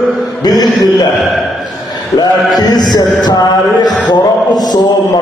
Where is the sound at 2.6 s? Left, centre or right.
Left.